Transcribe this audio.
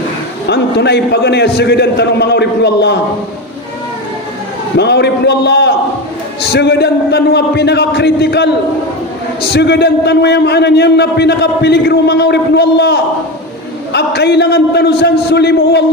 Antonaa i paganay a sagadan tano, manga oripn o Allah? Manga oripn o Allah, sagadan tano a pinaka-critical, sagadan tano, aya maana niyan na pinakapeligro, manga oripn o Allah, a kailangan tano san so limo o